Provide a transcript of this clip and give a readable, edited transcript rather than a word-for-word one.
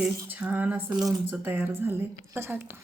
हे छान असं लोणचं तयार झाले. कसा वाटतो?